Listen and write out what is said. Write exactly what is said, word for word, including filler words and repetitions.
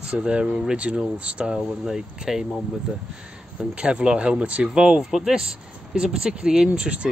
To their original style when they came on with the and Kevlar helmets evolved. But this is a particularly interesting